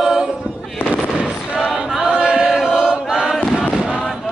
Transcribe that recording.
Je stezka malého pána.